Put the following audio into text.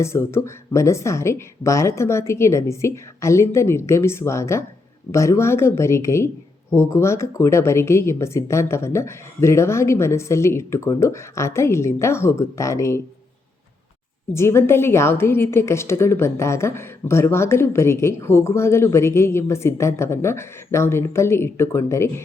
ಸೋತು ಮನಸಾರೆ ಭಾರತ ಮಾತೆಗೆ ನಮಿಸಿ ಅಲ್ಲಿಂದ ನಿರ್ಗಮಿಸುವಾಗ, ಬರುವಾಗ ಬರಿಗೈ, ಹೋಗುವಾಗ ಕೂಡ ಬರಿಗೈ ಎಂಬ ಸಿದ್ಧಾಂತವನ್ನು ದೃಢವಾಗಿ ಮನಸ್ಸಲ್ಲಿ ಇಟ್ಟುಕೊಂಡು ಆತ ಇಲ್ಲಿಂದ ಹೋಗುತ್ತಾನೆ. ಜೀವನದಲ್ಲಿ ಯಾವುದೇ ರೀತಿಯ ಕಷ್ಟಗಳು ಬಂದಾಗ ಬರುವಾಗಲೂ ಬರಿಗೈ, ಹೋಗುವಾಗಲೂ ಬರಿಗೈ ಎಂಬ ಸಿದ್ಧಾಂತವನ್ನು ನಾವು ನೆನಪಲ್ಲಿ ಇಟ್ಟುಕೊಂಡರೆ.